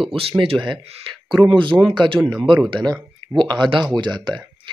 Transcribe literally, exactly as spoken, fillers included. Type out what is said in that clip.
तो उसमें जो है क्रोमोसोम का जो नंबर होता है ना वो आधा हो जाता है।